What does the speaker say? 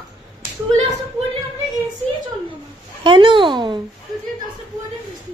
কেন?